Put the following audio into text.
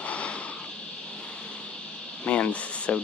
Man, this is so